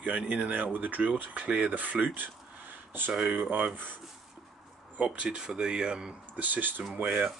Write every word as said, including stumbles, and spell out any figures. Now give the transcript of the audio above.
Going in and out with the drill to clear the flute. So I've opted for the, um, the system where